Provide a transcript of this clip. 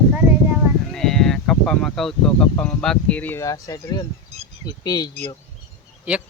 અને કપ્પામાં કહું તો કપ્પામાં બાકી રહ્યો, આ સાઈડ રહ્યો ને એ પી ગયો. એક.